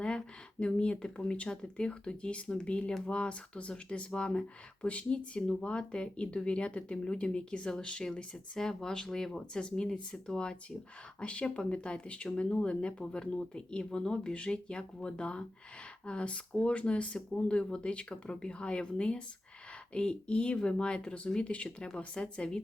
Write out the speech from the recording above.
Не вмієте помічати тих, хто дійсно біля вас, хто завжди з вами. Почніть цінувати і довіряти тим людям, які залишилися. Це важливо, це змінить ситуацію. А ще пам'ятайте, що минуле не повернути, і воно біжить як вода. З кожною секундою водичка пробігає вниз, і ви маєте розуміти, що треба все це.